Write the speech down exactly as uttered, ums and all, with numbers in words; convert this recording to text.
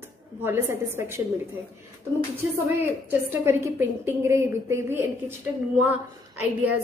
ଭଲ ସାଟିସ୍ଫ୍ୟାକ୍ସନ୍ ମିଳିଥାଏ। ତ ମୁଁ କିଛି ସମୟ ଚେଷ୍ଟା କରିକି ପେଣ୍ଟିଂରେ ବିତେଇବି ଆଣ୍ଡ କିଛିଟା ନୂଆ ଆଇଡ଼ିଆଜ।